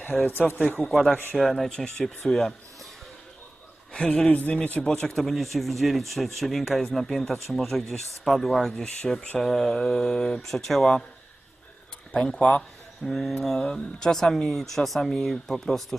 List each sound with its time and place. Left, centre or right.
0.3 s speech: left
0.8 s speech: centre
1.7 s speech: centre
3.9 s speech: centre
4.3 s speech: left
4.9 s speech: centre
12.1 s speech: centre
13.1 s speech: centre